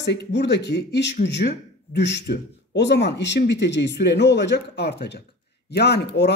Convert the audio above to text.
Buradaki iş gücü düştü. O zaman işin biteceği süre ne olacak? Artacak. Yani oran.